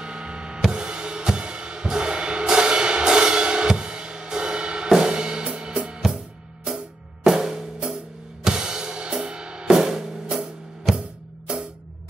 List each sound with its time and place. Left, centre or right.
0.0 s music: centre
7.2 s drum kit: centre
8.5 s music: centre